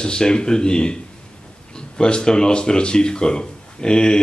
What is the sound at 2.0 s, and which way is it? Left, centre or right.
Speech, left.